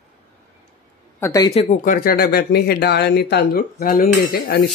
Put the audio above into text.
आता इथे कुकरच्या डब्यात मी हे डाळ आणि तांदूळ घालून घेते आणि.